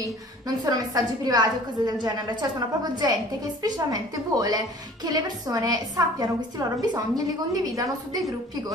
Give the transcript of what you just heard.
Non sono messaggi privati o cose del genere, cioè sono proprio gente che esplicitamente vuole che le persone sappiano questi loro bisogni e li condividano su dei gruppi con